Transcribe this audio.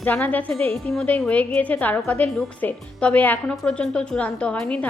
জানা যাচ্ছে যে ইতিমধ্যেই হয়ে গিয়েছে তারকাদের লুক সেট, তবে এখনও পর্যন্ত চূড়ান্ত হয়নি।